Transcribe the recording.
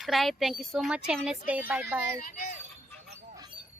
Subscribe. Thank you so much. Have nice day. Bye bye.